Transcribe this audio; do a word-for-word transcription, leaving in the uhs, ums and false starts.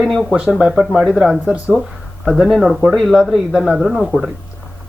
ನೀವು ಕ್ವಶನ್ ಬೈಪಾಟ್ ಮಾಡಿದ್ರೆ ಆನ್ಸರ್ಸು ಅದನ್ನೇ ನೋಡ್ಕೊಡ್ರಿ, ಇಲ್ಲಾಂದರೆ ಇದನ್ನಾದರೂ ನೋಡ್ಕೊಡ್ರಿ.